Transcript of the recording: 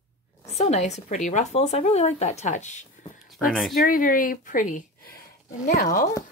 So nice and pretty ruffles. I really like that touch. It's very nice. Very, very pretty. And now